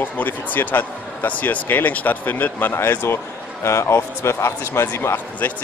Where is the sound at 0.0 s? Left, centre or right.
Left.